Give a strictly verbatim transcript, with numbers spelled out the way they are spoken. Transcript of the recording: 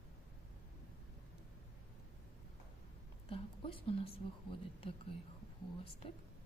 Так, ось у нас виходить такий хвостик.